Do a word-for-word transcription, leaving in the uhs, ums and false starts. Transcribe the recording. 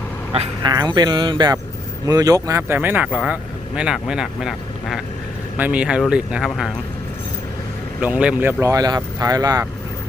อ่ะหางเป็นแบบมือยกนะครับ แต่ไม่หนักหรอกครับไม่หนักไม่หนักไม่หนักนะฮะ ไม่มีไฮดรอลิกนะครับ หาง ลงเล่มเรียบร้อยแล้วครับ ท้ายลาก